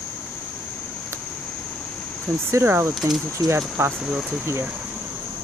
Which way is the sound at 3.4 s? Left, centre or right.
Right.